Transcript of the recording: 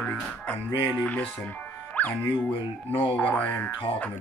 And really listen, and you will know what I am talking about.